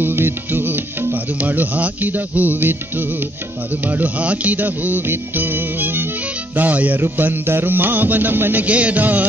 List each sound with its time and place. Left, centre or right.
0.0 s music: right
8.6 s music: right